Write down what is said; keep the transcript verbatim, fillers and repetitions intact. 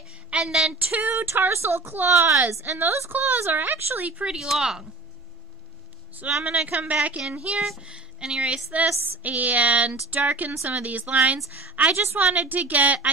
And then two tarsal claws. And those claws are actually pretty long. So I'm gonna come back in here and erase this and darken some of these lines. I just wanted to get, I